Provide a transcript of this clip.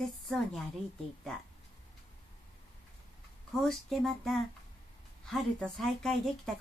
しそうに歩いていた。こうしてまた春と再会できた。